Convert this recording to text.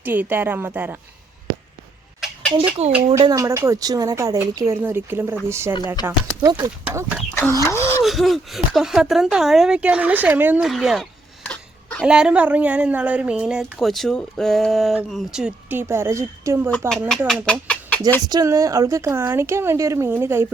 തരാം അമ്മ തരാം. എന്റെ കൂടെ നമ്മുടെ കൊച്ചു ഇങ്ങനെ കടയിലേക്ക് വരുന്ന ഒരിക്കലും പ്രതീക്ഷയല്ല കേട്ടോ. നോക്ക്, പാത്രം താഴെ വെക്കാനുള്ള ക്ഷമയൊന്നുമില്ല. എല്ലാവരും പറഞ്ഞു ഞാൻ ഇന്നാളെ ഒരു മീനെ കൊച്ചു ചുറ്റി പെര ചുറ്റും പോയി പറഞ്ഞിട്ട് വന്നപ്പോൾ ജസ്റ്റ് ഒന്ന് അവൾക്ക് കാണിക്കാൻ വേണ്ടി ഒരു മീൻ കൈ.